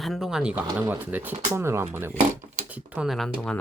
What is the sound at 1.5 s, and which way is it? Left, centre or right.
Speech, right.